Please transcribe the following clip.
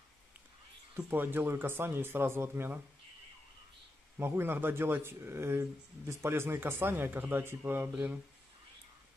Тупо делаю касание, и сразу отмена. Могу иногда делать бесполезные касания, когда типа, блин.